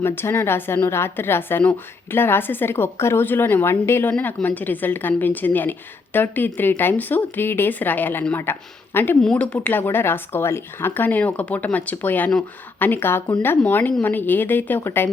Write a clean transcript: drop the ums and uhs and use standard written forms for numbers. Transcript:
మధ్యాహ్నం రాశాను, రాత్రి రాశాను, ఇట్లా రాసేసరికి ఒక్క రోజులోనే 1 డేలోనే నాకు మంచి రిజల్ట్ కనిపించింది అని. 33 టైమ్స్ 3 డేస్ రాయాలన్నమాట. అంటే 3 పూట్లా కూడా రాసుకోవాలి. అక్క నేను ఒక పూట మర్చిపోయాను అని కాకుండా మార్నింగ్ మనం ఏదైతే ఒక టైం.